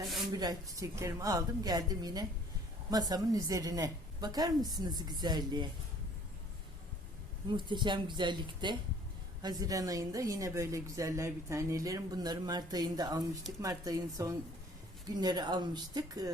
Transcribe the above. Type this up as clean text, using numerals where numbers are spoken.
Ben 11 ay çiçeklerimi aldım, geldim yine masamın üzerine. Bakar mısınız güzelliğe? Muhteşem güzellikte. Haziran ayında yine böyle güzeller bir tanelerim. Bunları Mart ayında almıştık. Mart ayın son günleri almıştık.